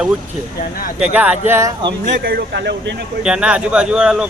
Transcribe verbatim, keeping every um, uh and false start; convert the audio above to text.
એવું જ છે કે કે આજે અમને કહ્યું, કાલે ઉઠીને કોઈ ત્યાંના આજુબાજુવાળા લોકો.